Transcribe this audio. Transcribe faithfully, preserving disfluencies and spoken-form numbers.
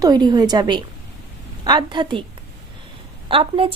তৈরি হয়ে যাবে। আধ্যাত্মিক, আপনার।